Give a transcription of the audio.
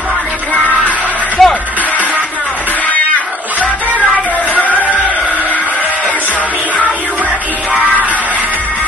Go.